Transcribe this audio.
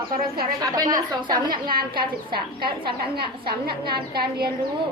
สำนักงานการศึกษาสำนักงานการเรียนรู้